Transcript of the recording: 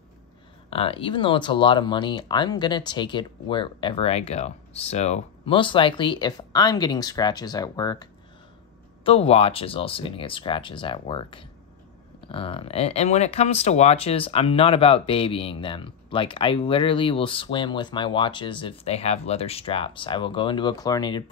Even though it's a lot of money, I'm going to take it wherever I go. So most likely, if I'm getting scratches at work, the watch is also going to get scratches at work. And when it comes to watches, I'm not about babying them. Like, I literally will swim with my watches if they have leather straps. I will go into a chlorinated